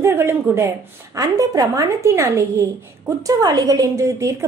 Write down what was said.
யூதர்களும் கூட அந்த பிரமாணத்தினாலேயே குற்றவாளிகள் என்று தீர்க்க.